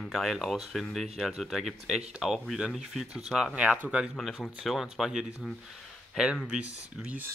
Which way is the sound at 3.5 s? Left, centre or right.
Centre.